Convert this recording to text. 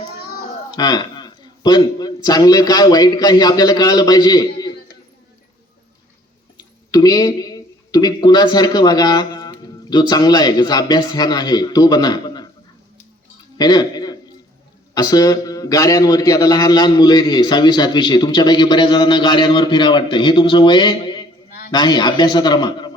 हा, पण चांगलं काय, वाईट काय हे आपल्याला कळालं पाहिजे. तुम्ही तुम्ही कुणासारखं वागा, जो चांगला आहे, ज्याचा अभ्यास छान आहे तो बना, है ना? असं गाड्यांवरती आता लहान लहान मुलं आहेत हे सहावी सातवीचे, तुमच्यापैकी बऱ्याच जणांना गाड्यांवर फिरा वाटतं. हे तुमचं वय नाही, अभ्यासात रमा.